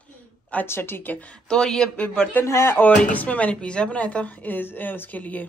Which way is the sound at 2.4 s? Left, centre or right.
Left.